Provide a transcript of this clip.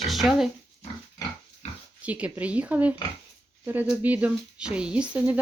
Очищали. Тільки приїхали перед обідом, ще й їсти не.